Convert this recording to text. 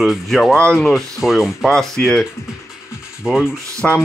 działalność, swoją pasję, bo już sam